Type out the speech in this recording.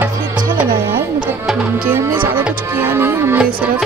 काफ़ी अच्छा लगा यार, मतलब घूम के हमने ज़्यादा कुछ किया नहीं, हमने सिर्फ।